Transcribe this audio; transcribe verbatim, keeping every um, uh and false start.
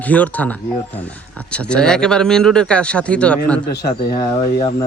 ঘিওর থানা। ঘিওর থানা। আচ্ছা আচ্ছা, একেবারে মেন রোডের সাথেই তো আপনার। মেন রোডের সাথে, হ্যাঁ, ওই আপনার।